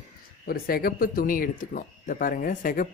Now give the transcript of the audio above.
ஒரு சிகப்பு துணி எடுத்துக்கணும். இதை பாருங்கள், சிகப்பு.